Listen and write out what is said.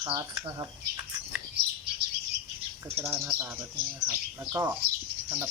คาร์ดนะครับ ก็จะได้หน้าตาแบบนี้นะครับ แล้วก็อันดับ